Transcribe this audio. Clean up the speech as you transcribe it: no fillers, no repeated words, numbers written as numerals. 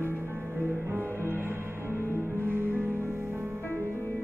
(no speech)